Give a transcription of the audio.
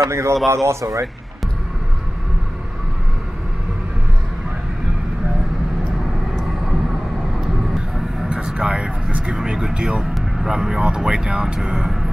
Traveling is all about also, right? This guy is giving me a good deal, driving me all the way down to